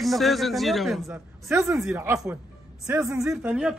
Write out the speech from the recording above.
سێ زنجیرە. سێ زنجیرە، عەفوەن، سێ زنجیر تەنیا.